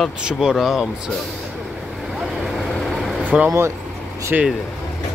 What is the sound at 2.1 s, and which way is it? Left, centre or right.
Vehicle, centre.